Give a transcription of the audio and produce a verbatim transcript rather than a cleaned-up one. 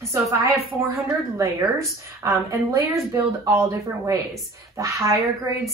So if I have four hundred layers, um, and layers build all different ways. The higher grade